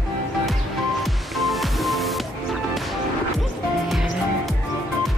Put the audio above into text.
Ayan.